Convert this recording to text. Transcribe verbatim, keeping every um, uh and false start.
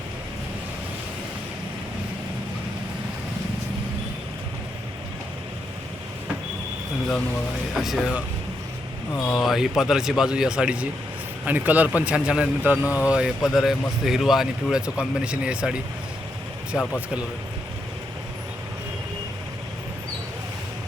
तर मित्रांनो बघा, हे असे अं, ही पदराची बाजू या साडीची आणि कलर पण छान छान आहेत मित्रांनो. हे पदर आहे मस्त, हिरवा आणि पिवळ्याचं कॉम्बिनेशन आहे. या साडी चार पाच कलर आहेत.